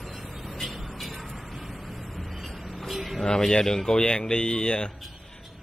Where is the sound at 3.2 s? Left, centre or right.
Centre.